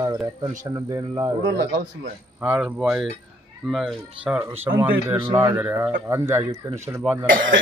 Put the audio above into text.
रहा, पेंशन देने लाग रहा। और भाई मैं सामान देने लाग रहा, अंधा की पेंशन बांधने लाग।